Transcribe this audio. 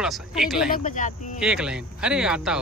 थोड़ा सा एक लाइन, बजाती हैं। एक लाइन। अरे आता।